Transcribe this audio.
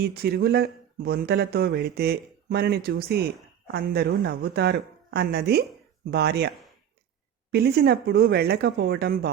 ఈ చిరుగుల బొంతలతో వెళితే మనని చూసి అందరూ నవ్వుతారు అన్నది భార్య. పిలిచినప్పుడు వెళ్ళకపోవటం.